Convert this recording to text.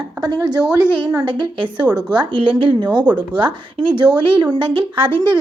അപ്പോൾ നിങ്ങൾ ജോലി ചെയ്യുന്നുണ്ടെങ്കിൽ യെസ് കൊടുക്കുക, ഇല്ലെങ്കിൽ നോ കൊടുക്കുക. ഇനി ജോലിയിലുണ്ടെങ്കിൽ അതിന്റെ